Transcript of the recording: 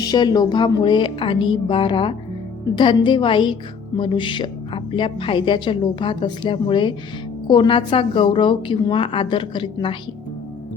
लोभामुळे आणि 12. धंदेवाईक मनुष्य आपल्या फायद्याच्या लोभात असल्यामुळे कोणाचा गौरव किंवा आदर करीत नाही.